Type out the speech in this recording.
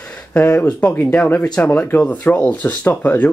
It was bogging down every time I let go of the throttle to stop at a